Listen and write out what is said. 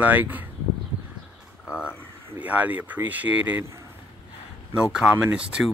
Like, be highly appreciated. No comment is too